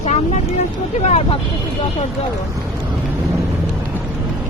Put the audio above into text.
সামনে বৃহস্পতিবার ভাবতেছি যশোর যাবো।